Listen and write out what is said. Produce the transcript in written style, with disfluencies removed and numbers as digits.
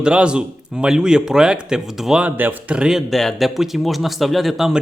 Одразу малює проекти в 2D, в 3D, де потім можна вставляти там.